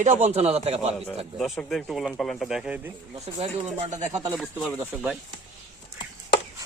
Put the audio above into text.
এটাও 55,000 টাকা per piece থাকবে। দর্শকদের একটু উলান পালানটা দেখাই দিই। দর্শক ভাই, উলানটা দেখা তাহলে বুঝতে পারবে দর্শক ভাই।